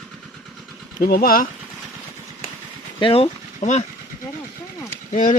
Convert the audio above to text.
Yung mama ah. Yan oh, mama. Yan na, siya na. Yan.